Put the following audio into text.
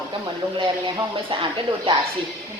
ก็เหมือนโรงแรมไงห้องไม่สะอาดก็โดนด่าสิ